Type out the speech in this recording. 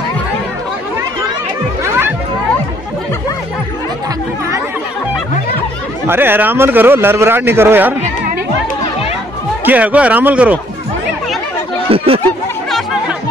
अरे आरामल करो, लरबराट नहीं करो यार। क्या है को आरामल करो।